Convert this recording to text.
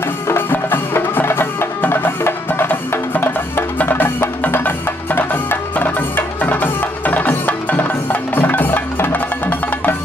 (no speech)